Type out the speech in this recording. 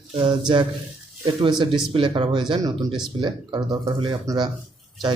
Jack A2S এর display খারাপ হয়ে যায়, নতুন ডিসপ্লে কারো দরকার হলে আপনারা চাইলে।